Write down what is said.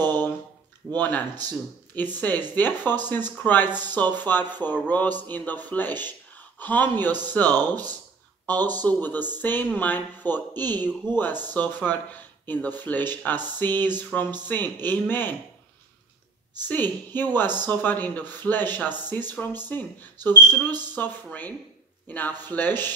4:1 and 2. It says, "Therefore, since Christ suffered for us in the flesh, arm yourselves also with the same mind, for he who has suffered in the flesh has ceased from sin." Amen. See, he who has suffered in the flesh has ceased from sin. So through suffering in our flesh,